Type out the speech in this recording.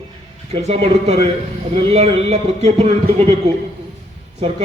ಕೆಲಸ ಮಾಡಿರ್ತಾರೆ. ಅದನ್ನೆಲ್ಲ ಎಲ್ಲ ಪ್ರತಿಯೊಬ್ಬರು ನೆನಪಿಟ್ಕೋಬೇಕು. ಸರ್ಕಾರ.